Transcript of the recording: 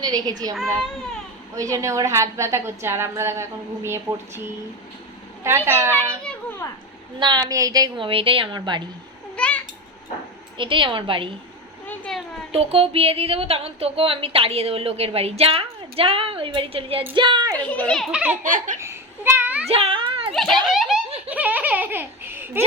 রেখেছি আমরা, ওই জন্য ওর হাত ব্যথা করছে। আর আমরা দেখো এখন ঘুমিয়ে পড়ছি। টাটা। না, আমি এইটাই ঘুমাবো, এটাই আমার বাড়ি, এটাই আমার বাড়ি। তোকেও বিয়ে দিয়ে দেবো, তখন তোকেও আমি তাড়িয়ে দেবো লোকের বাড়ি। যা যা, ওই বাড়ি চলে যা, যা, এরকম করবো। যা যা।